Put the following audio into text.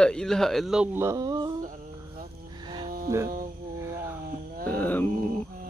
La ilaha illallah.